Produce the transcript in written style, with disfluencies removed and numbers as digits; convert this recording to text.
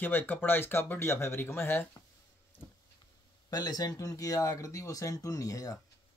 कि भाई कपड़ा इसका बढ़िया फैब्रिक में है। पहले सेंटून की आकृति, वो सेंटून नहीं है यार।